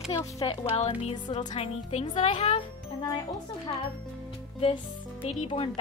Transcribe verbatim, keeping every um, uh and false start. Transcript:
They'll fit well in these little tiny things that I have. And then I also have this baby born